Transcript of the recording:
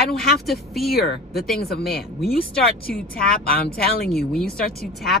I don't have to fear the things of man. When you start to tap, I'm telling you, when you start to tap